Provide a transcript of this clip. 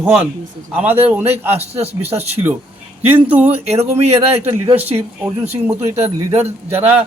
হন, আমাদের অনেক আশ্বাস বিশ্বাস ছিল, কিন্তু এরকমই এরা একটা লিডারশিপ, অর্জুন সিং মতো একটা লিডার যারা।